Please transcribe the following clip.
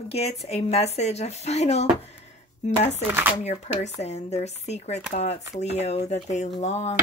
Get a message, a final message from your person, their secret thoughts, Leo, that they long